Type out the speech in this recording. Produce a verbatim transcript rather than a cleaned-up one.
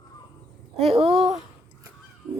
Ay, oh.